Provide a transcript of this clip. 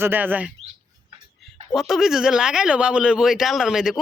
দেওয়া যায়। কত কিছু যে লাগাইলো বাবুলের বই টালটার মধ্যে।